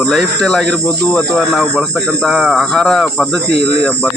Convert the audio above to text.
Life style ಆಗಿರ್ಬೋದು ಅಥವಾ ನಾವು ಬಳಸ್ತಕ್ಕಂತಹ ಆಹಾರ ಪದ್ಧತಿಯಲ್ಲಿ.